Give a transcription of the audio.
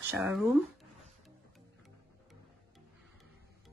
Shower room.